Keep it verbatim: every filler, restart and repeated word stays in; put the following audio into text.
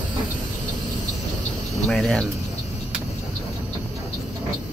Medan.